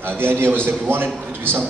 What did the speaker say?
The idea was that we wanted it to be something.